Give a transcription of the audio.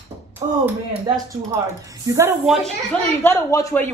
Oh man, that's too hard. You gotta watch. You gotta watch where you.